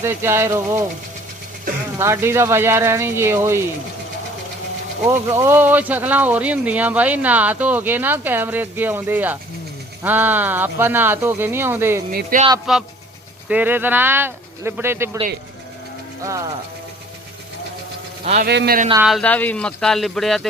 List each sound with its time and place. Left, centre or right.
0.0 s speech: centre
2.0 s speech: centre
5.0 s speech: centre
12.1 s speech: right
12.7 s speech: centre
18.4 s a man's voice: right
19.0 s speech: centre